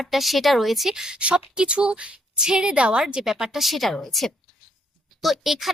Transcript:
সেটা রয়েছে, সবকিছু ছেড়ে দেওয়ার যে ব্যাপারটা সেটা রয়েছে। তো এখানে।